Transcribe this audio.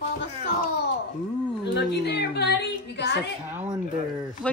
Ooh. Looky there, buddy. You got it? It's a calendar.